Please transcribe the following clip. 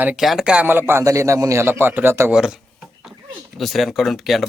आणि कॅन्ड काय आम्हाला बांधायला येणार म्हणून ह्याला पाठवलं आता वर दुसऱ्यांकडून कॅन्ड.